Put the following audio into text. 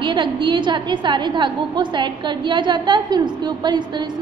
रख दिए जाते हैं, सारे धागों को सेट कर दिया जाता है। फिर उसके ऊपर इस तरह से।